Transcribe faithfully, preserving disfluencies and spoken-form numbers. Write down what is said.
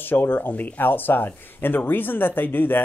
Shoulder on the outside. And the reason that they do that